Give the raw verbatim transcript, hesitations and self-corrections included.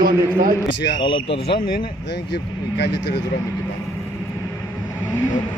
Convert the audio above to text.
Αλλά το Ταρζάν είναι. Δεν είναι και οι καλύτεροι δρόμοι εκεί πάνω.